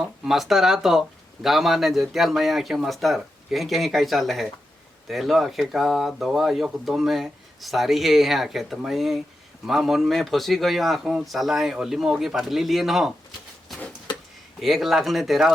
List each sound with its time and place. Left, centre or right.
0.0 s speech: centre
14.6 s speech: centre